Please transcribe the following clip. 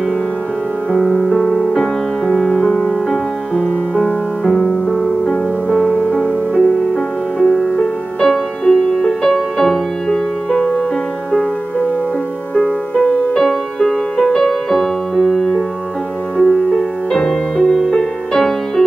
(no speech)